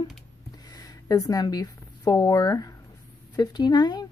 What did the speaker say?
Is going to be $4.59.